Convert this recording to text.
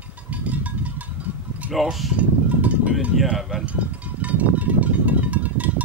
Lars, du är en jävel.